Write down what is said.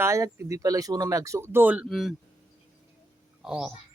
Di pala isuna may agsukdol. Oh.